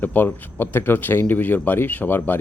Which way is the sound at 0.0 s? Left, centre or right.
Left.